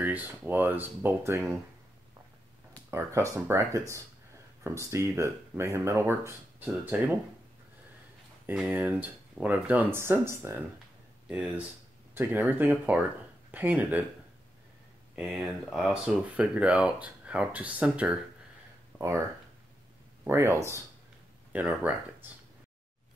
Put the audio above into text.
Was bolting our custom brackets from Steve at Mayhem Metalworks to the table. And what I've done since then is taken everything apart, painted it, and I also figured out how to center our rails in our brackets.